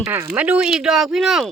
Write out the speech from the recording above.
มาดูอีกดอกพี่น้อง